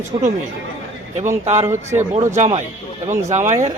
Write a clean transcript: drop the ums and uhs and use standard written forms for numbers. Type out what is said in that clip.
ছোট মেয়ে এবং তার হচ্ছে বড় জামাই এবং জামাইয়ের।